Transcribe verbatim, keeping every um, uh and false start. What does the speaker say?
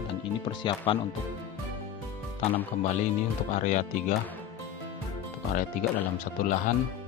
Dan ini persiapan untuk tanam kembali ini untuk area tiga. Untuk area tiga dalam satu lahan.